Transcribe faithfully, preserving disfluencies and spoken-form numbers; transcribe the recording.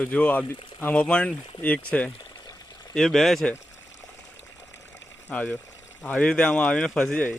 જો આ બી- આમાં પણ એક છે, એ બે છે. હા, જો આવી રીતે આમાં આવીને ફસી જાય.